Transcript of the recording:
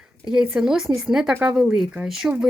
Яйценосність не така велика. Щоб ви